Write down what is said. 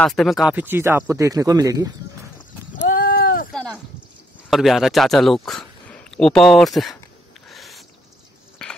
रास्ते में काफी चीज आपको देखने को मिलेगी। और भी आ रहा चाचा लोग ऊपर से।